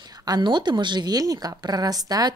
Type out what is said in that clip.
А ноты можжевельника прорастают.